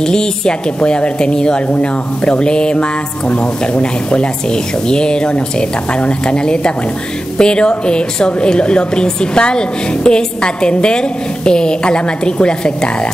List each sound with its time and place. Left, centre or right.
0.0 s a woman's voice: centre